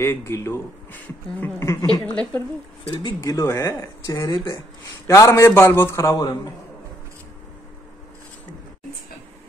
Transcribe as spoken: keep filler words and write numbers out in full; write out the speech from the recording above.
एक गिलो। फिर भी। फिर भी गिलो है चेहरे पे। यार मेरे बाल बहुत खराब हो रहे हैं।